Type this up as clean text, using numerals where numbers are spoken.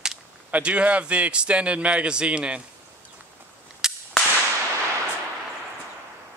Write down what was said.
I do have the extended magazine in.